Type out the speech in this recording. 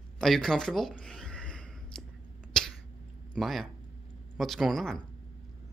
Are you comfortable? Maya, what's going on?